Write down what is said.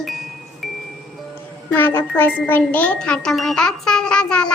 माझा first birthday थाटामाटात साजरा झाला.